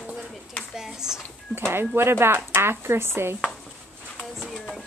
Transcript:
A little bit too fast. Okay, what about accuracy? A 0.